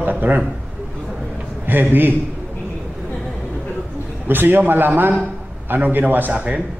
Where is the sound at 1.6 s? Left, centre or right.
Right.